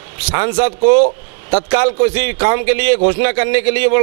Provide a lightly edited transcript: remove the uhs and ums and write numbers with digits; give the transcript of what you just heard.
सांसद को तत्काल किसी काम के लिए घोषणा करने के लिए।